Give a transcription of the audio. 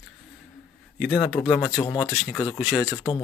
Єдина проблема цього маточника заключається в тому,